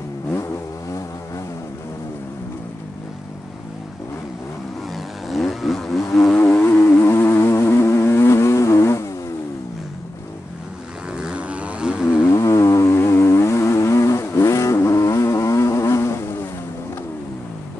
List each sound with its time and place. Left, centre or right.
4.9 s vehicle: centre
6.3 s vehicle: left
11.1 s vehicle: centre
12.3 s vehicle: left